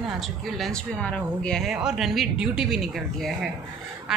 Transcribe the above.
आ चुकी हूँ, लंच भी हमारा हो गया है और रणवीर ड्यूटी भी निकल गया है।